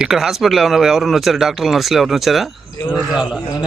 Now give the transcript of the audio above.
ఇక్కడ హాస్పిటల్ ఎవరైనా వచ్చారా? డాక్టర్లు, నర్సులు ఎవరైనా వచ్చారా? ఎవరు రాలా.